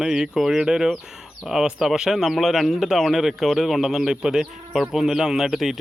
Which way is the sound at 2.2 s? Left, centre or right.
Centre.